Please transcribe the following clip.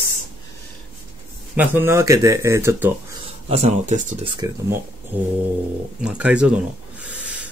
まあそんなわけで、ちょっと朝のテストですけれども、まあ、解像度の